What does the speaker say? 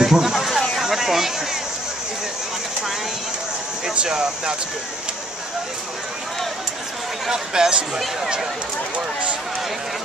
What fun. Is it like a train? It's no, it's good. Not the best, but it works.